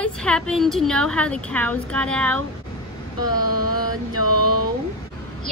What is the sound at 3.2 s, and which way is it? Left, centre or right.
Mantra, centre.